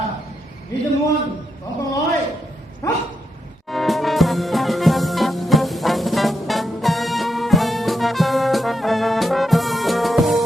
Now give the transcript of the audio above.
มีจำนวน2 กองร้อยครับ